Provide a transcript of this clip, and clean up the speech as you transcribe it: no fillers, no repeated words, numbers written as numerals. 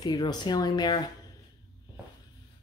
Cathedral ceiling there.